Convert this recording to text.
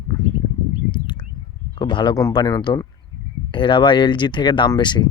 খুব ভালো কোম্পানি নতুন। এর আবার এলজি থেকে দাম বেশি।